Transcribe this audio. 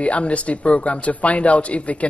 The amnesty program to find out if they can.